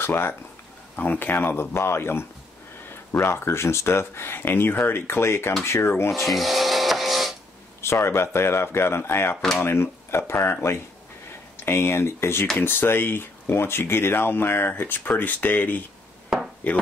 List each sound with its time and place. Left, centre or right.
0.0 s speech: left
6.1 s printer: centre
7.8 s speech: left